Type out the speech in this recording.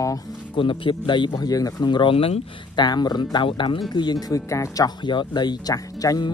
គុណភាពដីរបស់យើងនៅក្នុងរងហ្នឹងតាមរណ្ដៅដាំហ្នឹងគឺយើងធ្វើការចោះយកដីចាស់ចេញ។